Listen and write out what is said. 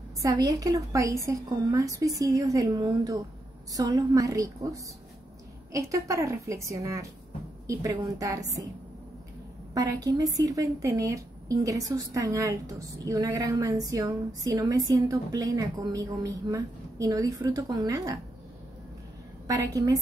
¿Sabías que los países con más suicidios del mundo son los más ricos? Esto es para reflexionar y preguntarse, ¿para qué me sirven tener ingresos tan altos y una gran mansión si no me siento plena conmigo misma y no disfruto con nada? ¿Para qué me